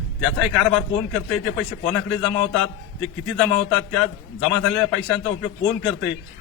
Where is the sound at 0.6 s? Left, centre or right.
Centre.